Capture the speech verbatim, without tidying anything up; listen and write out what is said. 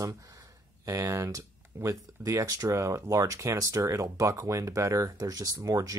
And with the extra large canister, it'll buck wind better. There's just more juice.